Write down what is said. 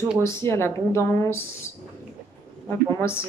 Aussi à l'abondance. Ouais, pour moi,